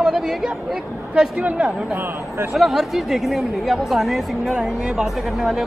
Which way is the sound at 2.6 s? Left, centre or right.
Centre.